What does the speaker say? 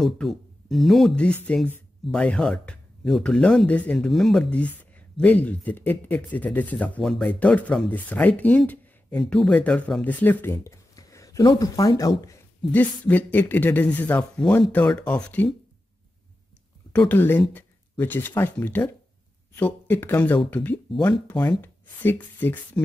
To know these things by heart. We have to learn this and remember these values, that it acts at a distance of 1 by 3 from this right end and 2 by 3 from this left end. So now to find out, this will act at a distance of 1/3 of the total length, which is 5 meter. So it comes out to be 1.66 meter.